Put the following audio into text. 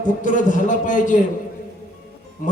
पुत्र झाला पाहिजे.